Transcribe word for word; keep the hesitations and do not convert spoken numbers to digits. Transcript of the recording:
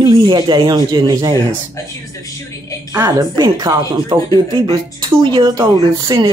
Knew he had that energy in his ass. I'd have been called him for if he was two years old and sitting.